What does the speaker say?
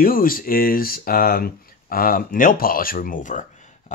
Use is nail polish remover.